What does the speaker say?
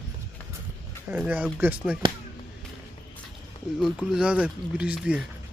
এই যে আখ গাছ নাকি ওইগুলো যাওয়া যায় ব্রিজ দিয়ে।